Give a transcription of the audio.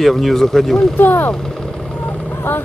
Я в нее заходил. Вон там.